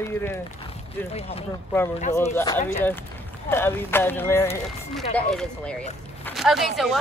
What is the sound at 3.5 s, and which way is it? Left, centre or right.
A woman's voice, centre.